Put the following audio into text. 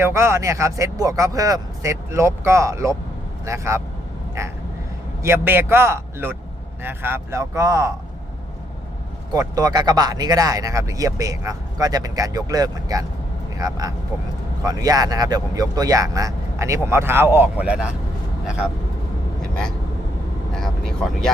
ก็เนี่ยครับเซตบวกก็เพิ่มเซตลบก็ลบนะครับ เหยียบเบรกก็หลุดนะครับ แล้วก็ กดตัวกากบาทนี้ก็ได้นะครับ หรือเหยียบเบรกเนาะก็จะเป็นการยกเลิกเหมือนกันนะครับอ่ะผมขออนุญาตนะครับ เดี๋ยวผมยกตัวอย่างนะ อันนี้ผมเอาเท้าออกหมดแล้วนะครับ เห็นไหม นะครับอันนี้ขออนุญาต